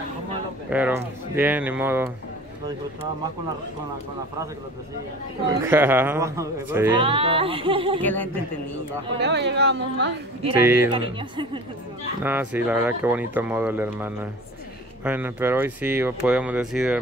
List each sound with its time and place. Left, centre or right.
0.7 s speech: centre
5.7 s speech: centre
8.0 s speech: centre
9.2 s a woman's voice: right
10.6 s speech: centre